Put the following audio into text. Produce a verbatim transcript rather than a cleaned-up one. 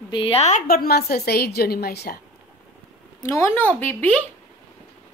বিৰাট বদমাছ হৈছে এইজনী মাইচা। ন' ন' বেবী।